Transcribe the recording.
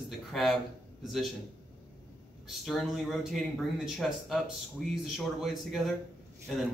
Is the crab position. Externally rotating, bring the chest up, squeeze the shoulder blades together, and then